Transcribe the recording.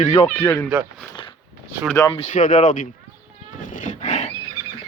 Yok yerinde. Şuradan bir şeyler alayım.